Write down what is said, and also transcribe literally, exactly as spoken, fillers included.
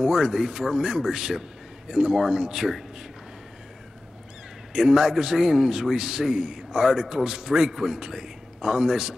Unworthy for membership in the Mormon Church. In magazines, we see articles frequently on this.